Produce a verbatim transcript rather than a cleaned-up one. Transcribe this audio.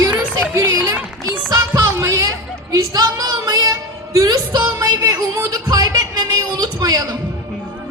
Yürürsek yürüyelim, insan kalmayı, vicdanlı olmayı, dürüst olmayı ve umudu kaybetmemeyi unutmayalım.